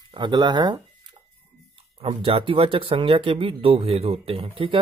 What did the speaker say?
अगला है, अब जातिवाचक संज्ञा के भी दो भेद होते हैं, ठीक है।